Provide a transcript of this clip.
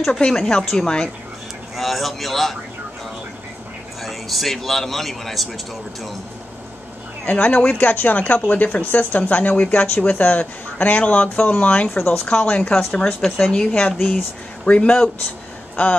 Central Payment helped you, Mike? Helped me a lot. I saved a lot of money when I switched over to them. And I know we've got you on a couple of different systems. I know we've got you with an analog phone line for those call-in customers, but then you have these remote